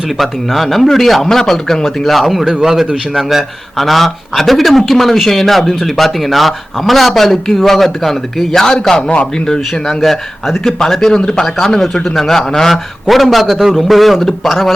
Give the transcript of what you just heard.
சொல்லி பார்த்தீங்கன்னா, நம்மளுடைய அமலாபால் இருக்காங்க பார்த்தீங்களா, அவங்களோட விவாகரத்து விஷயம் தாங்க. ஆனா அதை விட முக்கியமான விஷயம் என்ன அப்படின்னு சொல்லி பார்த்தீங்கன்னா, அமலாபாலுக்கு விவாகரத்துக்கானதுக்கு யாரு காரணம் அப்படின்ற விஷயம் தாங்க. அதுக்கு பல பேர் வந்துட்டு பல காரணங்கள் சொல்லிட்டு இருந்தாங்க. ஆனா கோடம்பாக்கத்தை ரொம்பவே வந்துட்டு பரவலா